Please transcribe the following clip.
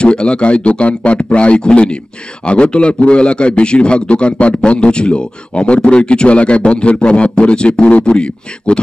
এলাকায় দোকানপাট প্রায় খোলেনি। আগরতলার পুরো এলাকায় বেশিরভাগ দোকানপাট বন্ধ ছিল। অমরপুরের কিছু এলাকায় বন্ধের প্রভাব পড়েছে পুরোপুরি। কোথাও।